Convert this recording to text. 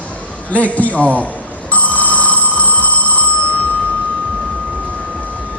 เลขที่ออก